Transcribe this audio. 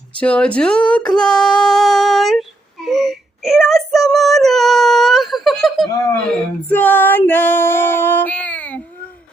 Çocuklar. İlaç zamanı. Tuana.